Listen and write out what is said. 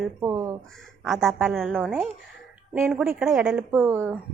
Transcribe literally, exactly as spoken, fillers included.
ఎడల్పు ఆ తపాలలోనే నేను కూడా ఇక్కడ ఎడల్పు.